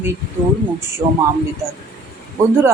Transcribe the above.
মৃত্যুর্মুক্ষমামৃতাৎ। বন্ধুরা।